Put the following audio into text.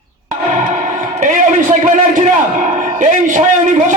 এই অভিষেক ব্যানার্জিরা, এই সায়নী ঘোষ।